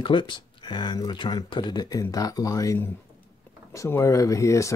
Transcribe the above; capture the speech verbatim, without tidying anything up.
Clips, and we're trying to put it in that line somewhere over here. So.